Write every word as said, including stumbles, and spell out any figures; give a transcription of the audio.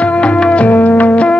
(no speech)